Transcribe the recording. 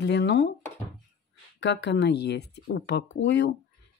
Длину, как она есть, упакую.